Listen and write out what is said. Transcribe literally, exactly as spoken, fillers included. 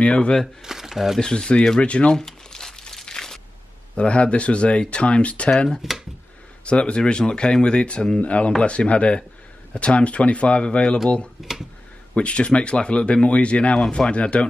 Me over. Uh, this was the original that I had. This was a times ten, so that was the original that came with it, and Alan, bless him, had a, a times twenty-five available, which just makes life a little bit more easier now. I'm finding I don't